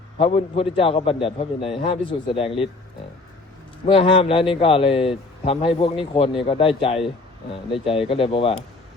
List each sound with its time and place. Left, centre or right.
0.2 s a man's voice: centre
3.8 s a man's voice: centre